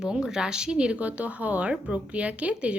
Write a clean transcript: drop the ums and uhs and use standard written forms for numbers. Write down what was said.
এবং রাশি নির্গত হওয়ার প্রক্রিয়াকে।